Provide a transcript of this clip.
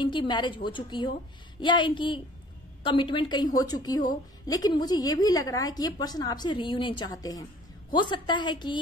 इनकी मैरिज हो चुकी हो या इनकी कमिटमेंट कहीं हो चुकी हो, लेकिन मुझे ये भी लग रहा है कि ये पर्सन आपसे रीयूनियन चाहते हैं। हो सकता है कि